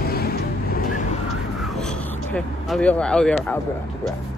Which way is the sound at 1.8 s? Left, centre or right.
Centre.